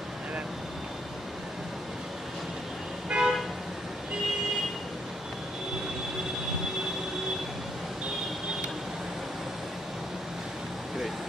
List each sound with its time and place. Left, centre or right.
3.1 s vehicle: centre